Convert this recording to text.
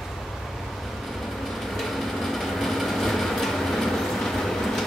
(no speech)